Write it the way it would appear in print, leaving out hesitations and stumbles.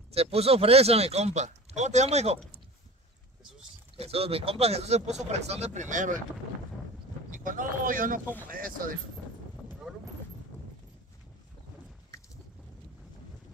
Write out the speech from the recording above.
Se puso fresa, mi compa. ¿Cómo te llamas, hijo? Jesús. Jesús, mi compa Jesús se puso fresón de primero. Dijo, no, yo no como eso, dijo.